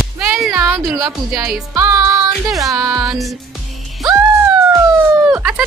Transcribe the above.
Well, now Durga Puja is on the run. Ooh! আচ্ছা।